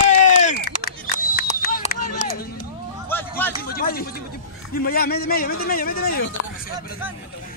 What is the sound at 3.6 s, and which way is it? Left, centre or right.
A man's voice, left.